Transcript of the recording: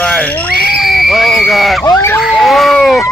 Right. Oh God. Oh.